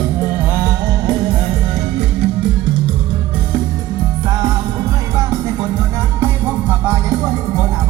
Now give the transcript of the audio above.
สาวใกล้บ้านในคนตัวนั้นไปพบผาป่ายังว่าเห็นคนหน้า